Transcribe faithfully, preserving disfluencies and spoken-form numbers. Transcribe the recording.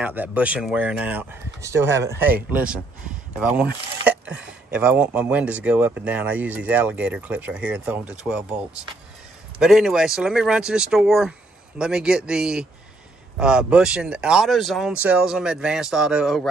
Out that bushing wearing out. Still haven't. Hey, listen, if I want if I want my windows to go up and down, I use these alligator clips right here and throw them to twelve volts. But anyway, so let me run to the store. Let me get the uh, bushing. AutoZone sells them. Advanced Auto,